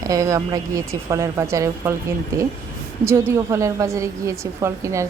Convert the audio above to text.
আমরা গিয়েছি ফলের বাজারে ফল কিনতে। যদিও ফলের বাজারে গিয়েছি ফল কেনার।